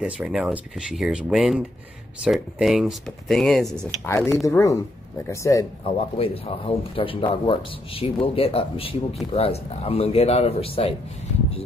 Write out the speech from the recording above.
This right now is because she hears wind, certain things. But the thing is if I leave the room, like I said, I'll walk away. This is how a home protection dog works. She will get up and she will keep her eyes. I'm going to get out of her sight. She's